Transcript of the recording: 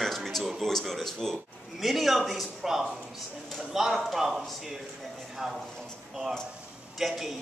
Transfer me to a voicemail that's full. Many of these problems, and a lot of problems here at Howard, are decades.